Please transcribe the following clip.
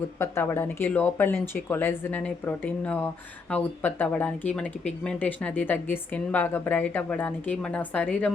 ఉత్పత్తి అవ్వడానికి, లోపల నుంచి కొలాజిన్ అనే ప్రోటీన్ ఉత్పత్తి అవ్వడానికి, మనకి పిగ్మెంటేషన్ అది తగ్గి స్కిన్ బాగా బ్రైట్ అవ్వడానికి, మన శరీరం.